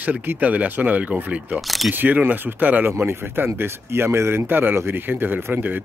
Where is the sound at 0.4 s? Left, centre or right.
Right.